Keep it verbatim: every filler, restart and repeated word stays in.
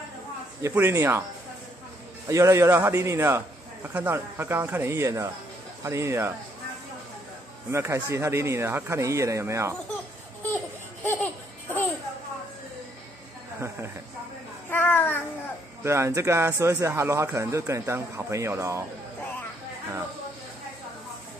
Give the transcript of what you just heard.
也不理你啊？有了有了，他理你了，他看到他刚刚看你一眼了，他理你了，有没有开心？他理你了，他看你一眼了，有没有？好玩哦。对啊，你就跟他说一声 hello，他可能就跟你当好朋友了哦。对啊。啊。